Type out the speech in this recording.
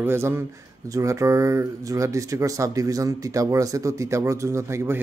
আৰু এজন যোৰহাট ডিষ্ট্ৰিক্টৰ ছাব ডিভিজন তিতাবৰ আছে, তো তিতাবৰত যোনজন থাকিব।